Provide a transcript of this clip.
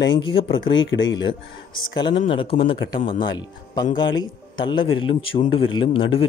ലൈംഗിക പ്രക്രിയക്കിടയിൽ സ്ഖലനം നടക്കുമെന്ന ഘട്ടം വന്നാൽ പങ്കാളി തള്ളവിരലും ചൂണ്ടുവിരലും നടുവിരലും.